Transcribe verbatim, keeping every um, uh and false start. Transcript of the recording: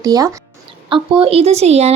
ചെയ്യുക. അപ്പോൾ ഇത് ചെയ്യാൻ.